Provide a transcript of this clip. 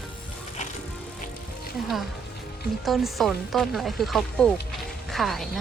นี่ค่ะ มีต้นสนต้นอะไรคือเขาปลูกขายนะ